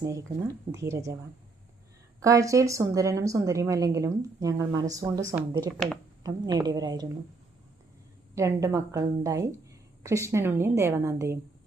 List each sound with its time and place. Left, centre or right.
0.0 s a woman's voice: centre
2.2 s a woman's voice: centre
6.2 s a woman's voice: centre
8.4 s a woman's voice: centre